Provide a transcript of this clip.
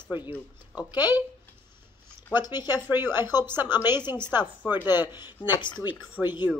For you, okay? What we have for you, I hope some amazing stuff for the next week for you.